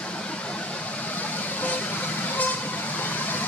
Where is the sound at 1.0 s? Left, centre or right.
Left.